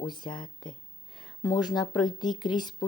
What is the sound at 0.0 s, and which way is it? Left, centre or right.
Speech, centre.